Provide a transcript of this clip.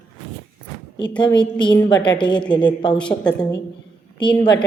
इथं मी 3 बटाटे घेतलेले आहेत, पाहू शकता तुम्ही. 3 बटाटे.